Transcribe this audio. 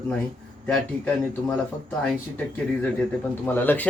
नाही. त्या ठिकाणी तुम्हाला फक्त 80% रिझल्ट येते, पण तुम्हाला लक्ष.